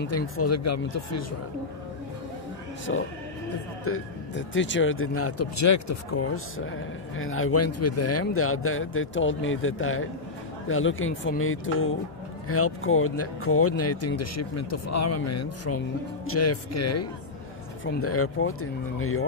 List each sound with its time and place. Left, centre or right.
0.0 s speech: left
2.9 s speech: left